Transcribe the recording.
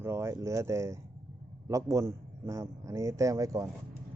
ร้อยเหลือแต่ ล็อกบนนะครับ อันนี้แต้มไว้ก่อน